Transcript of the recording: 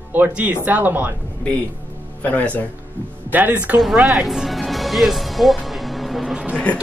Or D, Salamon? B. Final answer. That is correct! He is four.